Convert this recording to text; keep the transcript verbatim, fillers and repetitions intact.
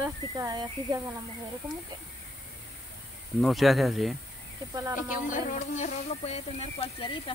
Drástica, así se hacen las mujeres, como que. No se hace así. Qué palabra Es que un error, un error lo puede tener cualquierita.